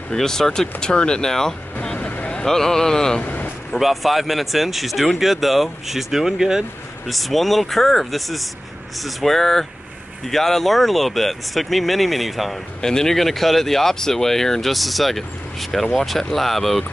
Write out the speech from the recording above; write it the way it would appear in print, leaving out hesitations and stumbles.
You're going to start to turn it now. Oh, no, no, no, no. We're about 5 minutes in. She's doing good though. She's doing good. This is one little curve. This is where you got to learn a little bit. This took me many, many times. And then you're going to cut it the opposite way here in just a second. Just got to watch that live oak.